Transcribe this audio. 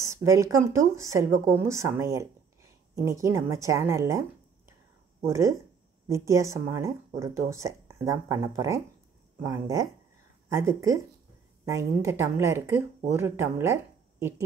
Welcome to Selvakomu சமையல். இன்றைக்கி நம்ம சேனலில் ஒரு வித்தியாசமான ஒரு தோசை தான் பண்ண போகிறேன். வாங்க, அதுக்கு நான் இந்த டம்ளருக்கு ஒரு டம்ளர் இட்லி.